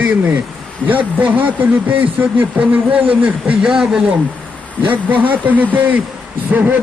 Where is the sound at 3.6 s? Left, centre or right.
Centre.